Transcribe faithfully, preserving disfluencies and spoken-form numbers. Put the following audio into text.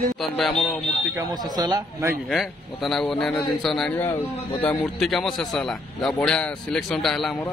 ବର୍ତ୍ତମାନ ପାଇଁ ଆମର ମୂର୍ତ୍ତି କାମ ଶେଷ ହେଲା ନାଇଁ କି? ବର୍ତ୍ତମାନ ଆଉ ଅନ୍ୟାନ୍ୟ ଜିନିଷ ଆଣିବା। ଆଉ ବର୍ତ୍ତମାନ ମୂର୍ତ୍ତି କାମ ଶେଷ ହେଲା, ଯାହା ବଢିଆ ସିଲେକ୍ସନଟା ହେଲା ଆମର।